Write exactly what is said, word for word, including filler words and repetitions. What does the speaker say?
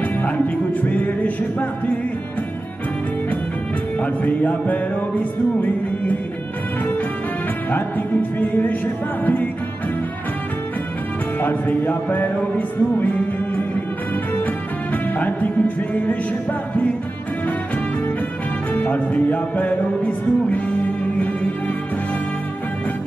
Un petit coup de fil et j'suis parti. Elle fait appel au bistouri. Un petit coup de fil et j'suis parti. Elle fait appel au bistouri. Un petit coup de fil et j'suis parti. Elle fait appel au bistouri.